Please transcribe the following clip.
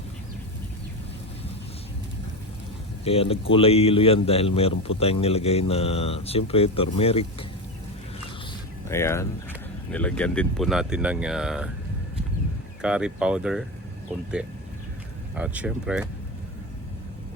Kaya nagkulay yellow yan dahil mayroon po tayong nilagay na siyempre turmeric. Ayan. Nilagyan din po natin ng curry powder, konti. At syempre,